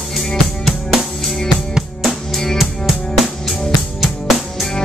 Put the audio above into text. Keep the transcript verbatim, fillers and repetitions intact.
(no speech)